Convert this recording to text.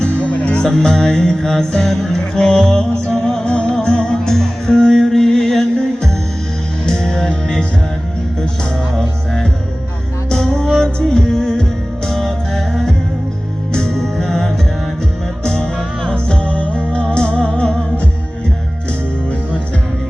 สมัยขาสั้นขอสอ เคยเรียนด้วยกัน เพื่อนในชั้นก็ชอบแซว ตอนที่ยืนต่อแถว อยู่ข้างกันเมื่อตอนม.2อยากจูนหัวใจ